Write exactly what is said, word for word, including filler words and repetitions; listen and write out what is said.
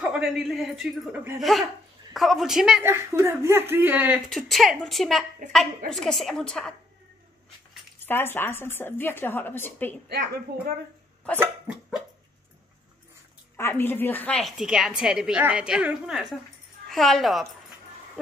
Kommer den lille her tykke hund og blander sig. Kommer politimanden? Ja, hun er virkelig... Øh... Total politimand. Ej, nu skal jeg se, om hun tager den. Stakkels Lars, han sidder virkelig og holder på sit ben. Ja, med poterne. Prøv at se. Ej, Mille vil rigtig gerne tage det ben, Nadia. Ja, det vil hun altså. Hold op.